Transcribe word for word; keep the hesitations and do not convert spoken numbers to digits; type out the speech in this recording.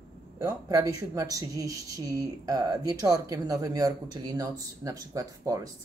No, prawie siódma trzydzieści wieczorkiem w Nowym Jorku, czyli noc na przykład w Polsce.